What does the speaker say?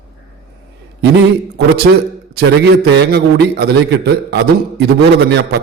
ഇനി കുറച്ച് ചിരകിയ തേങ്ങ കൂടി അതിലേക്കിട്ട് അതും ഇതുപോലെ തന്നെ ആ